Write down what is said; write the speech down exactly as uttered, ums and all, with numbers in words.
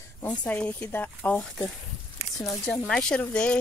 Vamos sair aqui da horta. Esse final de ano, mais cheiro verde.